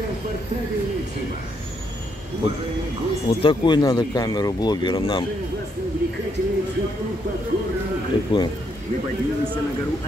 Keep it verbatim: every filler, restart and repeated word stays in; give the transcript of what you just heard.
Вот, вот такую надо камеру блогерам нам. Такую.